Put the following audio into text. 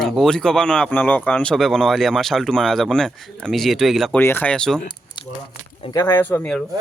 বহুত শিকাব নোৱাৰো আপোনালোকক, কাৰণ চবে বনাব হ'লে আমাৰ চাউলটো মাৰা যাবনে। আমি যিহেতু এইবিলাক কৰিয়ে খাই আছোঁ, এনেকৈ খাই আছোঁ আমি আৰু।